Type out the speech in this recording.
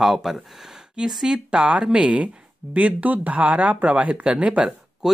पर। किसी तार में विद्युत धारा प्रवाहित करने पर कोई